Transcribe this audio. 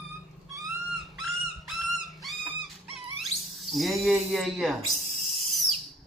Ya, ya, ya, ya.